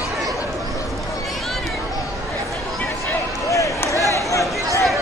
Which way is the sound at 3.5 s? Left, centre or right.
Left.